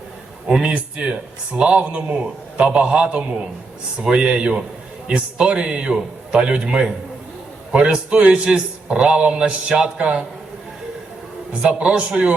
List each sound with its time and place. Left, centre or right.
0.4 s a man's voice: centre
0.7 s a man's voice: right
11.6 s a man's voice: centre